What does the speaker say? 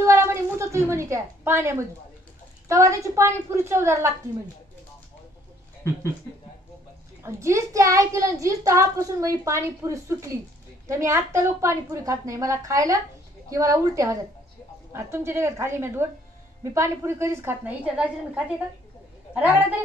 वाला म्हणे मुततोय म्हणे त्या पाण्यामध्ये, तेव्हा त्याची पाणीपुरी चवदार लागती म्हणे. आणि जीच ते ऐकलं आणि जीच तहापासून मी पाणीपुरी सुटली, तर मी आत्ता लोक पाणीपुरी खात नाही. मला खायला की मला उलट्या होतात. आता तुमच्या जगात खाली मी दोन, मी पाणीपुरी कधीच खात नाही. हिच्या दाजीला मी खाते का? रगडा तरी.